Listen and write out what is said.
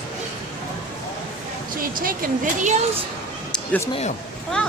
So you're taking videos? Yes, ma'am. Wow.